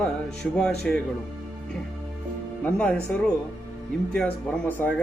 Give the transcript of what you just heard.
ಶುಭಾಶಯಗಳು. ನನ್ನ ಹೆಸರು ಇಮ್ತಿಯಾಜ್ ಭರಮಸಾಗರ್.